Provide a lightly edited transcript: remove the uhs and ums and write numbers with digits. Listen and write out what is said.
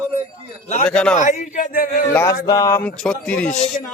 দেখে নাও, লাস্ট দাম 36।